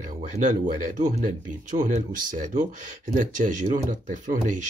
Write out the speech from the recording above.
هو هنا الولد، هنا البنت، هنا الأستاذ، هنا التاجر، هنا الطفل، هنا.